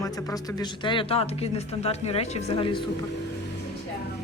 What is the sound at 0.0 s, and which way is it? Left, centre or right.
Speech, centre.